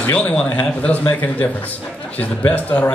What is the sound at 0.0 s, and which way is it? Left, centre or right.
Speech, centre.